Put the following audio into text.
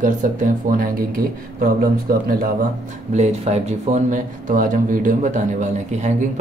कर सकते हैं फ़ोन हैंगिंग की प्रॉब्लम्स को अपने लावा ब्लेज 5G phone में। तो आज हम वीडियो में बताने वाले हैं कि हैंगिंग।